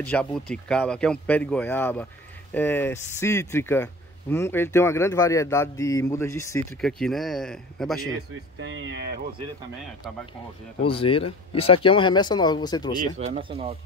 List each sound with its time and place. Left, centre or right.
0.0 s speech: centre
8.1 s speech: right
10.9 s speech: centre
13.2 s speech: centre